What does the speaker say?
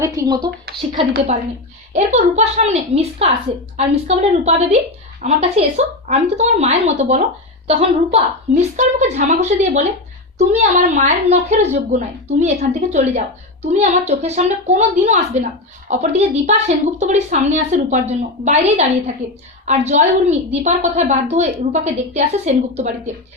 ঠিক মতো শিক্ষা দিতে পারেনি। এরপর রূপার সামনে মিসকা আসে আর মিসকা বলে, রূপা বেবি আমার কাছে এসো, আমি তো তোমার মায়ের মতো বলো। তখন রূপা মিসকার মুখে ঝামা ঘষে দিয়ে বলে, তুমি আমার মায়ের নখেরও যোগ্য নয়, তুমি এখান থেকে চলে যাও, তুমি আমার চোখের সামনে কোনো দিনও আসবে না। অপরদিকে দীপা সেনগুপ্ত বাড়ির সামনে আসে রূপার জন্য, বাইরেই দাঁড়িয়ে থাকে। আর জয় উর্মি দীপার কথায় বাধ্য হয়ে রূপাকে দেখতে আসে সেনগুপ্ত বাড়িতে।